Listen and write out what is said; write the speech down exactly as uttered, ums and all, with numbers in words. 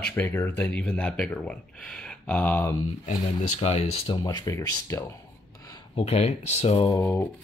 Bigger than even that bigger one. Um, and then this guy is still much bigger still. Okay, so.